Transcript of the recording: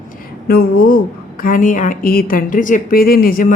నువ్వు కానీ ఈ తండ్రి చెప్పేదే నిజం.